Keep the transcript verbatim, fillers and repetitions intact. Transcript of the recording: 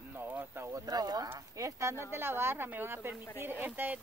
No, esta otra no, ya. Esta no es de la barra, me van a permitir. Esta es.